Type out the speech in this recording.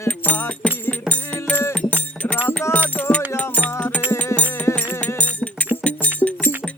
ফাঁকি দিলে রাধা গো আমারে।